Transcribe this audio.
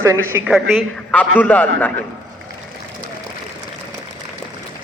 শ্রেণীর শিক্ষার্থী আব্দুল্লাহ আল নাহিন।